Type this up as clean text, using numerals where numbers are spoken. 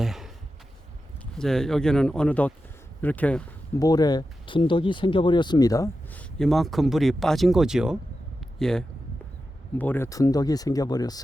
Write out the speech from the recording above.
이제 여기는 어느덧 이렇게 모래 둔덕이 생겨버렸습니다. 이만큼 물이 빠진 거죠. 예, 모래 둔덕이 생겨버렸어요.